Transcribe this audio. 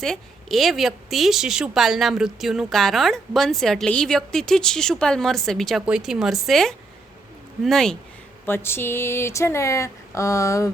એ વ્યક્તિ શિશુપાલના મૃત્યુનું કારણ બનશે. એટલે એ વ્યક્તિથી જ શિશુપાલ મરશે, બીજા કોઈથી મરશે નહીં. પછી છે ને.